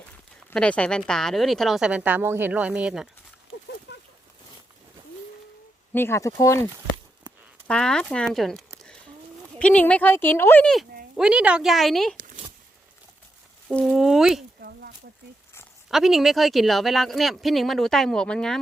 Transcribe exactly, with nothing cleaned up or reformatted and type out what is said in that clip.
ไม่ได้ใส่แว่นตาเด้อนี่ถ้าลองใส่แว่นตามองเห็นร้อยเมตรน่ะ นี่ค่ะทุกคน ป๊าดงามจน พี่หนิงไม่เคยกิน อุ้ยนี่ อุ้ยนี่ดอกใหญ่นี่ อุ้ย เอาพี่หนิงไม่เคยกินเหรอเวลาเนี่ยพี่หนิงมาดูใต้หมวกมันงาม